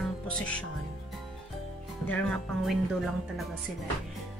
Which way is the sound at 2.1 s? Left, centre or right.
Centre.